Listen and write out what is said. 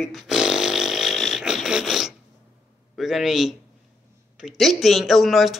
We're going to be predicting Illinois'